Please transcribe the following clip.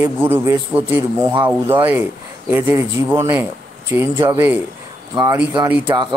দেবগুরু বৃহস্পতির মহা উদয়ে এদের জীবনে চেঞ্জ হবে, কাঁড়ি কাঁড়ি টাকা।